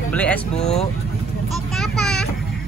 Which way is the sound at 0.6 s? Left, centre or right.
Centre.